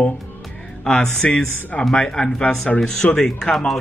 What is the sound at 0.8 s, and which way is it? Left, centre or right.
A man's voice, centre.